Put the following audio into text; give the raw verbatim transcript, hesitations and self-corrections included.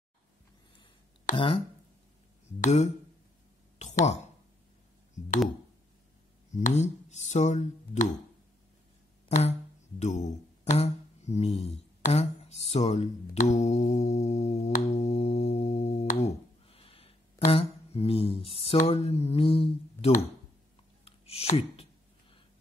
un, deux, trois. Do, Mi, Sol, Do. un, Do, un, Mi, un, Sol, Do. un, Mi, Sol, Mi, Do. Chute.